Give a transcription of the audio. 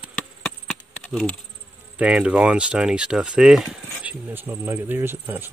Little band of ironstone-y stuff there. Assume that's not a nugget there, is it? No, it's